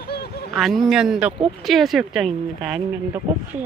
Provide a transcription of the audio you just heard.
안면도 꼭지 해수욕장입니다. 안면도 꼭지.